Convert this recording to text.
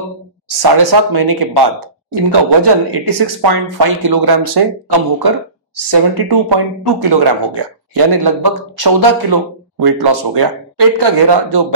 7.5 महीने के बाद इनका वजन 86.5 किलोग्राम से कम होकर 72.2 किलोग्राम हो गया, यानी लगभग 14 kilo weight loss हो गया। पेट का घेरा जो